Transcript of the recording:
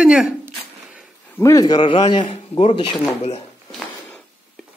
Мылят горожане города Чернобыля.